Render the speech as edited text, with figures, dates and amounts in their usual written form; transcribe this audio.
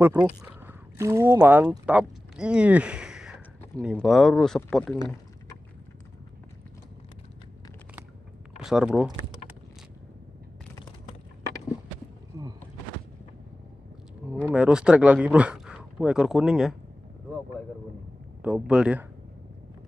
Bro. Mantap. Ih, ini baru spot ini. Besar bro. Meru strike lagi bro. Ekor kuning ya. Dua pula ekor kuning. Double dia.